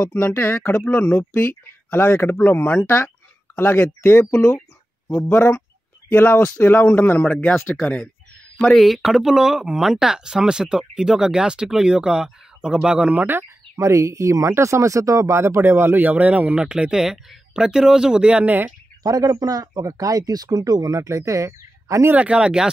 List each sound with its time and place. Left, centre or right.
0.4 s speech: left
0.8 s speech: left
4.4 s a sound: centre
5.3 s speech: left
8.5 s speech: centre; by 13.4 s right
13.4 s speech: right
19.0 s a man's voice: right
22.1 s speech: centre